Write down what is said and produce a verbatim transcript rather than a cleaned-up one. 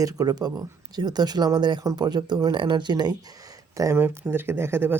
বের করে পাবো। যেহেতু আসলে আমাদের এখন পর্যাপ্ত পরিমাণ এনার্জি নাই, তাই আমি আপনাদেরকে দেখাতে পারছি।